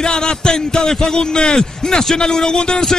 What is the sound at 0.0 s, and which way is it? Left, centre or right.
Speech, left.